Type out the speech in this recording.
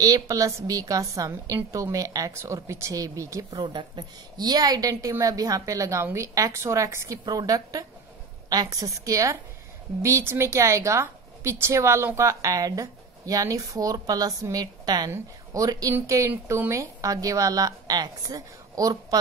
A plus B का सम into में x और पीछे ए बी की प्रोडक्ट। ये आइडेंटिटी मैं अब यहाँ पे लगाऊंगी, x और x की product x square, बीच में क्या आएगा, पीछे वालों का ऐड यानी 4 प्लस में 10 और इनके इंटू में आगे वाला x और।